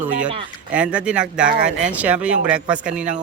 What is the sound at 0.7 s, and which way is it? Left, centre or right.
A man's voice, centre.